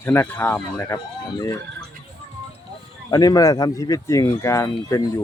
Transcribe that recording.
ชนะคามนะครับ อันนี้มาทำชีวิตจริงการเป็นอยู่